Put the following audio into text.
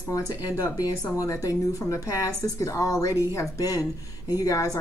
Going to end up being someone that they knew from the past. This could already have been, and you guys are